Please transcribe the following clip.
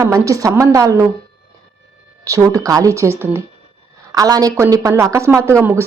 మంచి సంబంధాలను చోటు ఖాళీ చేస్తుంది. అలానే కొన్ని పనులు అకస్మాత్తుగా.